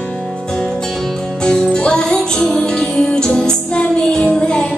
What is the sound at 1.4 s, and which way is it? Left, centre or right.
Music, centre.